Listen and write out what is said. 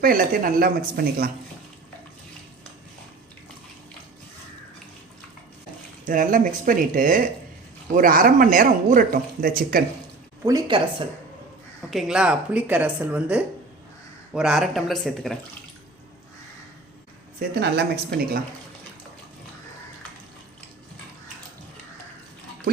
இப்போ எல்லாத்தையும் நல்லா மிக்ஸ் பண்ணிக்கலாம். இதை நல்லா மிக்ஸ் பண்ணிவிட்டு ஒரு அரை மணி நேரம் ஊறட்டும் இந்த சிக்கன். புளிக்கரைசல் ஓகேங்களா? புளிக்கரைசல் வந்து ஒரு அரை டம்ளர் சேர்த்துக்கிறேன். சேர்த்து நல்லா மிக்ஸ் பண்ணிக்கலாம்.